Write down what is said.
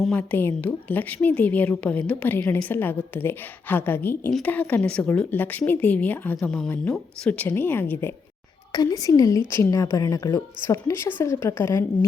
ಗೋಮಾತೆ ಎಂದು ಲಕ್ಷ್ಮೀ ದೇವಿಯ ರೂಪವೆಂದು ಪರಿಗಣಿಸಲಾಗುತ್ತದೆ. ಹಾಗಾಗಿ ಇಂತಹ ಕನಸುಗಳು ಲಕ್ಷ್ಮೀ ದೇವಿಯ ಆಗಮನವನ್ನು ಸೂಚನೆಯಾಗಿದೆ. ಕನಸಿನಲ್ಲಿ ಚಿನ್ನಾಭರಣಗಳು ಸ್ವಪ್ನಶಾಸ್ತ್ರದ ಪ್ರಕಾರ.